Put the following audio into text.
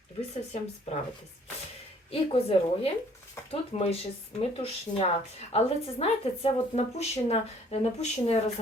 Ви совсем справитесь. І козероги. Тут миші, метушня. Але це, знаєте, це от напущене.